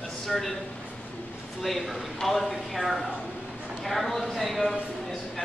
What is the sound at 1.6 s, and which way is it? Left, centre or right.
Speech, centre.